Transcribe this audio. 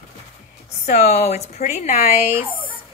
So it's pretty nice.